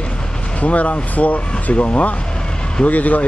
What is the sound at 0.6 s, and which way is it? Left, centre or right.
Speech, left.